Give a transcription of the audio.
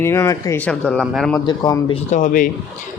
Minimum একটা হিসাব ধরলাম, এর মধ্যে কম বেশি তো হবেই।